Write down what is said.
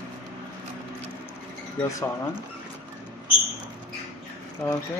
يا صارن 3.